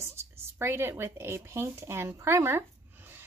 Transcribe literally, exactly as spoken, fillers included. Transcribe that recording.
Sprayed it with a paint and primer.